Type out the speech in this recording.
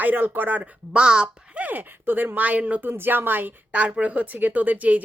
Viral করার বাপ, হ্যাঁ, তোদের মায়ের নতুন জামাই, তারপরে হচ্ছে গিয়ে তোদের যে।